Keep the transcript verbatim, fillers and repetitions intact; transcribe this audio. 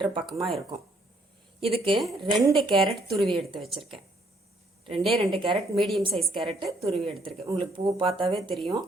பக்கமாக இருக்கும். இதுக்கு ரெண்டு கேரட் துருவி எடுத்து வச்சுருக்கேன். ரெண்டே ரெண்டு carrot, medium size carrot துருவி எடுத்திருக்கேன். உங்களுக்கு பூ பார்த்தாவே தெரியும்.